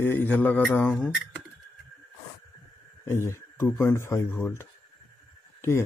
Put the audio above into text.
ये इधर लगा रहा हूँ, ये 2.5 वोल्ट, ठीक है।